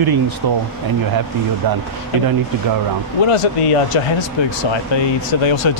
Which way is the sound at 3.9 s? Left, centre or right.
Left.